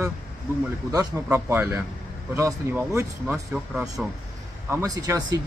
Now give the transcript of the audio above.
Думали, куда ж мы пропали. Пожалуйста, не волнуйтесь, у нас все хорошо. А мы сейчас сидим.